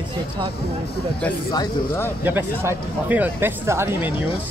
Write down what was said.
Otaku, guter Beste Seite, oder? Ja, beste Seite. Auf jeden Fall beste Anime-News.